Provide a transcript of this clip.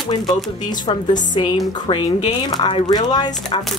Win both of these from the same crane game. I realized after